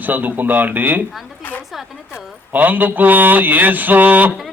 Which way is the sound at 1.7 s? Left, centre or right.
Centre.